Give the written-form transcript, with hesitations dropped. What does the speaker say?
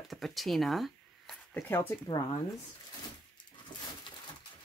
The patina, the Celtic bronze.